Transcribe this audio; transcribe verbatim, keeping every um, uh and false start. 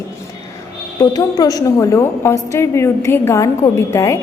প্রথম প্রশ্ন হলো, অস্ত্রের বিরুদ্ধে গান কবিতায়।